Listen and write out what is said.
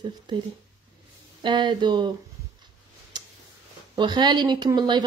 صيفطي لي ادو وخاليني نكمل live.